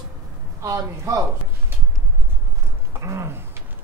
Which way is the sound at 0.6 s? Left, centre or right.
Right.